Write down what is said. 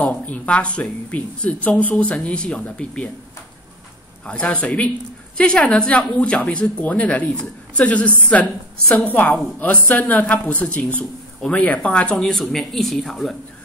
汞引发水俣病，是中枢神经系统的病变。好，这是水俣病。接下来呢，这叫乌脚病，是国内的例子。这就是砷，砷化物，而砷呢，它不是金属，我们也放在重金属里面一起讨论。